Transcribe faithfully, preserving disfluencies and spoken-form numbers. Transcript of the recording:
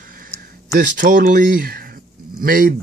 This totally made.